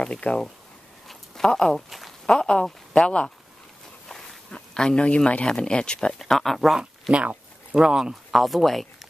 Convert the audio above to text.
Probably go. Uh-oh. Uh-oh. Bella. I know you might have an itch, but uh-uh. Wrong. Now. Wrong. All the way.